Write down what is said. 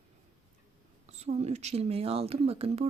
Son 3 ilmeği aldım. Bakın.